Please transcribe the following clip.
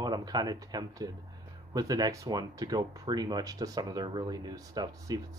What, I'm kind of tempted with the next one to go pretty much to some of their really new stuff to see if it's